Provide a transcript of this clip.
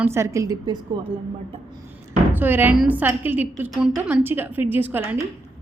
Circle తిప్పేసుకోవాలన్నమాట. So ఈ రెండు circle తిప్పుకుంటూ మంచిగా ఫిట్ చేసుకోవాలండి.